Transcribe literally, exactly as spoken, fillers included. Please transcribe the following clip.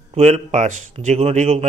Twelve pass, যে কোনো recognise.